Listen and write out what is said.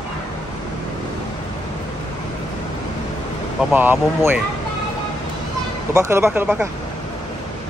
Mama, momoe. Lobaka, lobaka, lobaka.